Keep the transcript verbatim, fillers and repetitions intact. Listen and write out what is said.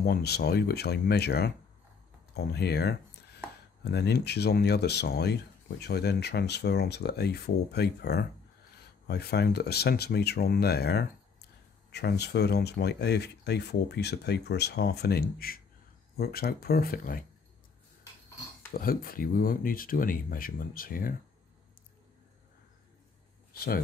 One side, which I measure on here, and then inches on the other side, which I then transfer onto the A four paper, I found that a centimetre on there, transferred onto my A four piece of paper as half an inch, works out perfectly. But hopefully we won't need to do any measurements here. So